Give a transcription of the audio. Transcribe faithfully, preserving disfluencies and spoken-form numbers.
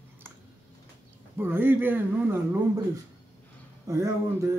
Por ahí vienen unas lumbres, allá donde.